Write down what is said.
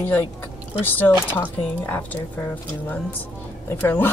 Like, we're still talking after for a few months, like for a long.